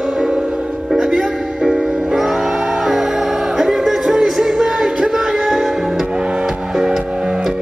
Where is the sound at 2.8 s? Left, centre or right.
Centre.